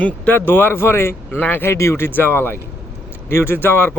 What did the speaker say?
মুখটা ধোয়ার পরে না খাই ডিউটিত যাওয়া লাগে। ডিউটিত যাওয়ার।